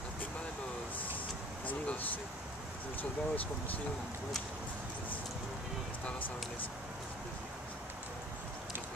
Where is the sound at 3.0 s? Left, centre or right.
Left.